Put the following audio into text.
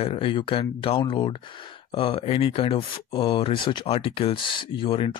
You can download any kind of research articles you are interested.